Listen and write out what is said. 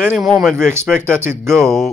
Any moment we expect that it go.